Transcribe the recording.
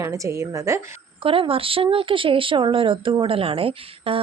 ചെയ്യുന്നത്. കുറേ വർഷങ്ങൾക്ക് ശേഷമുള്ള ഒരു ഒത്തുകൂടലാണേ.